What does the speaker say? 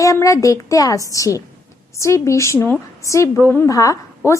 আমরা দেখতে আসছি। শ্রী বিষ্ণু, শ্রী ব্রহ্মা ও